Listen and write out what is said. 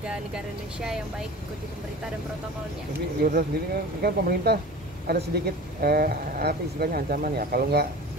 Negara Indonesia yang baik, ikuti pemerintah dan protokolnya. Tapi Yudha sendiri kan pemerintah ada sedikit apa istilahnya ancaman ya, kalau nggak